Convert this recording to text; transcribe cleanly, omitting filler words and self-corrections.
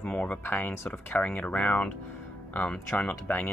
More of a pain sort of carrying it around, trying not to bang